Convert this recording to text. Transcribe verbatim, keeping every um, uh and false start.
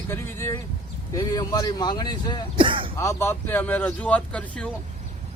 કરવી જોઈએ તેવી અમારી માંગણી છે. આ બાબતે અમે રજૂઆત કરીશું.